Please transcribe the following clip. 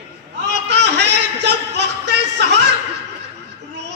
आता है जब वक्त सहर।